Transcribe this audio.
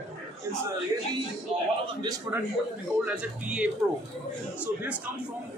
It's really one of the best product what we call as a TA Pro. So this comes from